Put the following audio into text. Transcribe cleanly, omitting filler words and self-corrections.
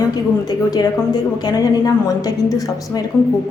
কি ঘুম থেকে উঠে এরকম দেখবো, কেন জানি না মনটা কিন্তু সবসময় এরকম।